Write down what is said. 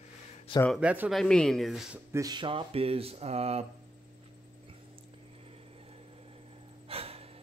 So that's what I mean is this shop is